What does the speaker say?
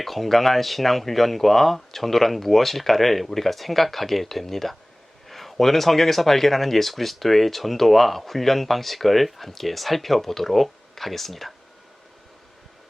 건강한 신앙훈련과 전도란 무엇일까를 우리가 생각하게 됩니다. 오늘은 성경에서 발견하는 예수 그리스도의 전도와 훈련 방식을 함께 살펴보도록 하겠습니다.